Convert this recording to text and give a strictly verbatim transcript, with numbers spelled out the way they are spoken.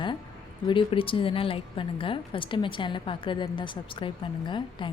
Video பிடிச்சிருந்ததுன்னா like பண்ணுங்கள். First time சேனலை பார்க்குறதா இருந்தால் சப்ஸ்கிரைப் பண்ணுங்கள். Thank.